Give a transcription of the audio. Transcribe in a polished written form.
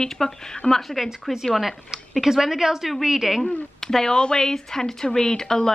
Beachbook. I'm actually going to quiz you on it because when the girls do reading, they always tend to read alone.